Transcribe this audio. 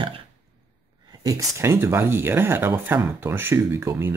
Här. X kan ju inte variera här. Det var 15, 20 och minus.